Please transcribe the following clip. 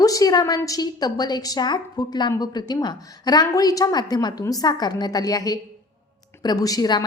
श्रीरामांची तब्बल 108 फूट लांब प्रतिमा रांगोळीच्या माध्यमातून साकारण्यात आली आहे. प्रभू श्रीराम.